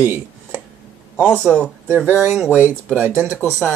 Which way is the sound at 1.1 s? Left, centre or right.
Centre.